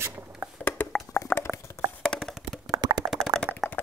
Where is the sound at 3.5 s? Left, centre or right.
Right.